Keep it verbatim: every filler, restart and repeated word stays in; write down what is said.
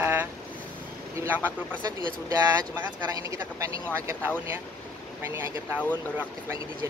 Dibilang empat puluh persen juga sudah, cuma kan sekarang ini kita ke pending mau akhir tahun ya. Pending akhir tahun baru aktif lagi di Januari.